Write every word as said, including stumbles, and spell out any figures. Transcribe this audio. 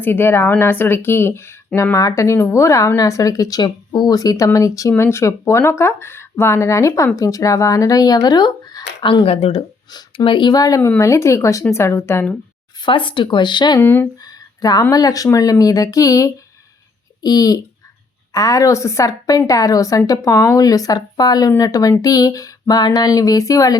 ఇదే రావణాసురుడికి నా మాటని నువ్వు రావణాసురుడికి చెప్పు, సీతమ్మని ఇచ్చిమని చెప్పు అని ఒక వానరాన్ని పంపించాడు. ఆ వానరం ఎవరు? అంగదుడు. మరి ఇవాళ మిమ్మల్ని త్రీ క్వశ్చన్స్ అడుగుతాను. ఫస్ట్ క్వశ్చన్, రామలక్ష్మణుల మీదకి ఈ arrows, serpent arrows అంటే పాములు, సర్పాలు ఉన్నటువంటి బాణాల్ని వేసి వాళ్ళ.